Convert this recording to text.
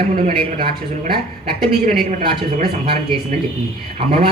అనేటువంటి రాక్షసులు కూడా, రక్తబీజులు అనేటువంటి రాక్షసులు కూడా సంహారం చేసిందని చెప్పింది అమ్మవారు.